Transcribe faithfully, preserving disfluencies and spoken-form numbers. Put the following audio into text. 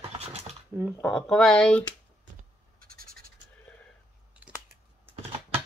And we've got a grey.